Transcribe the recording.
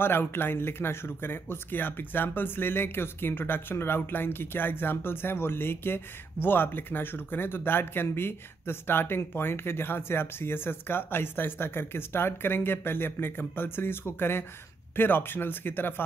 और आउटलाइन लिखना शुरू करें। उसकी आप एग्जांपल्स ले लें कि उसकी इंट्रोडक्शन और आउटलाइन की क्या एग्जांपल्स हैं, वो लेके वो आप लिखना शुरू करें। तो that can be the starting point के जहाँ से आप CSS का आहिस्ता आहिस्ता करके स्टार्ट करेंगे। पहले अपने कंपलसरीज को करें, फिर ऑप्शनल्स की तरफ।